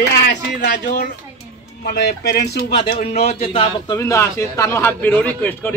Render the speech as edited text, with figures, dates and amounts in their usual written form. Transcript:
আছি রাজর মানে প্যারেন্টস বাদে অন্য যেতা ভক্তবৃন্দ আছি, তানু হাব্বিরও রিকোয়েস্ট করি।